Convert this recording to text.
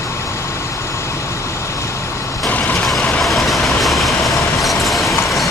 (no speech)